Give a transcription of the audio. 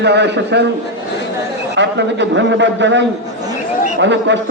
যারা এসেছেন আপনাদেরকে ধন্যবাদ জানাই। অনেক কষ্ট।